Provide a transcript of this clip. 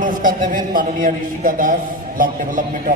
পুরস্কার দেবেন মাননীয় ঋষিকা দাস, ব্লক ডেভেলপমেন্ট।